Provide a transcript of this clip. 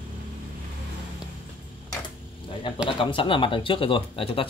Đấy, em tôi đã cắm sẵn ở mặt đằng trước rồi. Đấy, chúng ta.